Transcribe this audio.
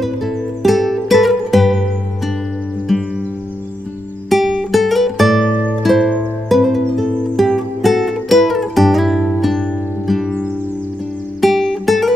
(no speech)